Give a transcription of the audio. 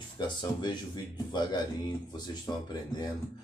Notificação, veja o vídeo devagarinho que vocês estão aprendendo.